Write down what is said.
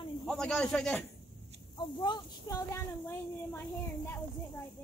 Oh my God, it's right there. A roach fell down and landed in my hair, and that was it right there.